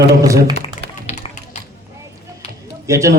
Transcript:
Doctor साहेब. याच्यानंतर.